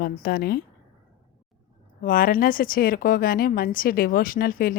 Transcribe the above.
అంతాని. వారణాసి చేరుకోగానే మంచి devotional feeling.